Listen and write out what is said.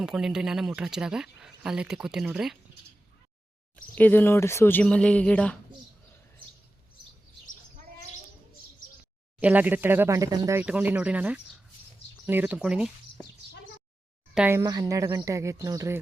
ತುಂಬ್ಕೊಂಡಿನಿ ರೀ ನಾನು. ಮೋಟ್ರ್ ಹಚ್ಚಿದಾಗ ಅಲ್ಲೇ ತಿಕ್ಕೋತೀನಿ ನೋಡ್ರಿ. ಇದು ನೋಡ್ರಿ ಸೂಜಿ ಮಲ್ಲಿಗೆ ಗಿಡ. ಎಲ್ಲ ಗಿಡ ತೆಳಗ ಬಾಂಡೆ ತಂದ ಇಟ್ಕೊಂಡು ನೋಡ್ರಿ ನಾನು. ನೀರು ತುಂಬ್ಕೊಂಡಿನಿ. ಟೈಮ್ 12 ಗಂಟೆ ಆಗೈತೆ ನೋಡ್ರಿ.